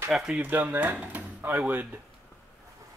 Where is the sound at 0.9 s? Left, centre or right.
Right.